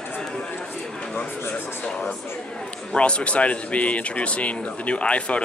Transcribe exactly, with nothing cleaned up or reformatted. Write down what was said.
We're also excited to be introducing the new iPhoto.